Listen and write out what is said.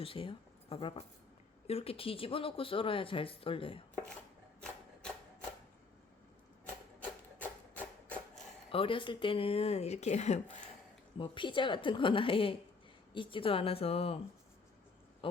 주세요. 바바바. 이렇게 뒤집어 놓고 썰어야 잘 썰려요. 어렸을 때는 이렇게 뭐 피자 같은 건 아예 있지도 않아서.